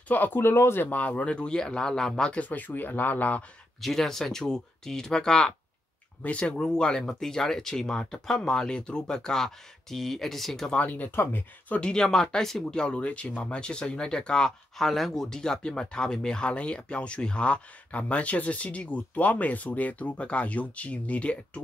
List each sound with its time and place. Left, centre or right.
0.1 s speech: left
0.4 s speech: left
0.8 s speech: left; by 2.3 s centre
2.3 s speech: left
3.8 s speech: centre
6.2 s speech: left
6.5 s speech: centre
10.8 s speech: left
11.7 s speech: left
12.0 s speech: centre
14.9 s speech: centre; by 21.4 s left